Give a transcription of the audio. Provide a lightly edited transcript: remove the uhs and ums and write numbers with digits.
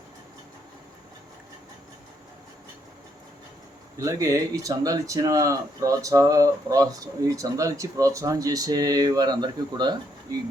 ఇలాగే ఈ చందాలు ఇచ్చిన ఈ చందాలు ఇచ్చి ప్రోత్సాహం చేసే వారందరికీ కూడా ఈ.